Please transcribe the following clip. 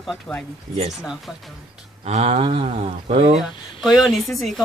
Watu waje. Yes. Tunawafuata watu. Ah, kwa hiyo Kwa hiyo ni sisi.